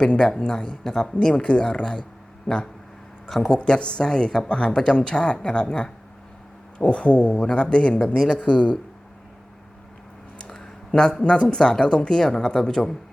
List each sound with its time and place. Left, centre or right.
0.2 s speech: left
2.5 s speech: left
3.2 s speech: centre
3.6 s speech: left
10.5 s a sound: centre
11.4 s speech: centre